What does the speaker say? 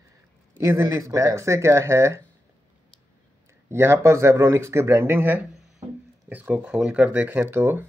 Easily. इसको back से क्या है, यहाँ पर ज़ेब्रोनिक्स की ब्रांडिंग है। इसको खोल कर देखें तो।